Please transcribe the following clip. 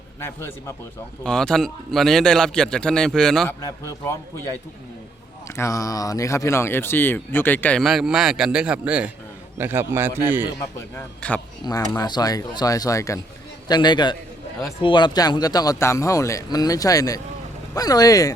นายอำเภอสิมาเปิด2 ทุ่ม อ๋อท่านวันนี้ได้รับเกียรติจากท่านนายอำเภอเนาะ ครับนายอำเภอพร้อมผู้ใหญ่ทุกหมู่ นี่ครับพี่น้อง FC อยู่ไกลๆมากมากกันเด้อครับเด้อนะครับ มาที่ นายอำเภอมาเปิดงาน ขับมาซอยซอยซอยกันจังใดก็ผู้ว่ารับจ้างคุณก็ต้องเอาตามเฮาแหละมันไม่ใช่เนี่ยว่าหน่อย